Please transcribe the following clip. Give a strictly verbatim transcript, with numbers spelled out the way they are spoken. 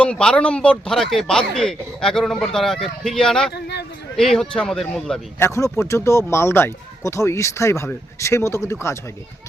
এবং বারো নম্বর ধারাকে বাদ দিয়ে এগারো নম্বর ধারাকে ফিরিয়ে আনা, এই হচ্ছে আমাদের মূল দাবি। এখনও পর্যন্ত মালদায় কোথাও স্থায়ীভাবে সেই মতো কিন্তু কাজ হয়নি।